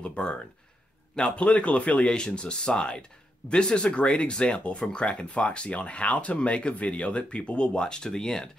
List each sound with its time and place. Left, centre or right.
0.0 s speech: left
2.0 s speech: left